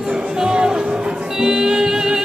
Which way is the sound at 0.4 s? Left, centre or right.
Right.